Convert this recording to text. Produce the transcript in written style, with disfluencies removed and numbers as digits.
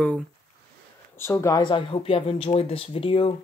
So guys, I hope you have enjoyed this video.